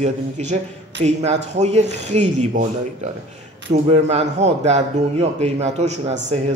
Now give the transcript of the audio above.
زیادی می‌کشه، قیمت های خیلی بالایی داره. دوبرمن ها در دنیا قیمت هاشون از 3000.